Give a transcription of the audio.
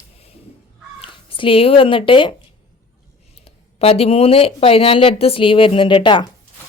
Sleeve വന്നിട്ട് 13 14-ന്റെ അടുത്ത് sleeve വരുന്നുണ്ട് കേട്ടോ.